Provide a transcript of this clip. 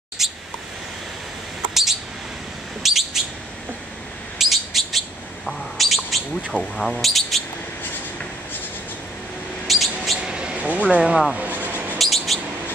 啊，好嘈下喎，好靚啊！